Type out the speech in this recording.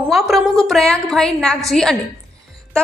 મહુવા પ્રમુખ પ્રયાગભાઈ નાગજી અને.